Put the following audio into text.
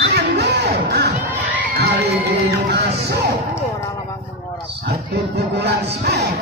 Nah, kali ini masuk satu pukulan spek.